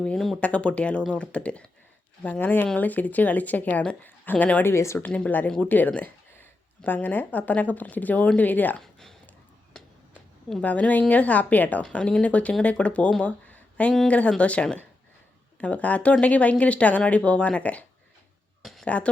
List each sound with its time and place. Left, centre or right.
0.3 s a woman's voice: left
2.2 s speech: left
4.6 s speech: left
4.9 s a woman's voice: left
8.8 s a sound: centre
10.6 s a woman's voice: left
11.8 s a woman's voice: left
13.5 s a sound: left
14.1 s a woman's voice: left
18.6 s a sound: centre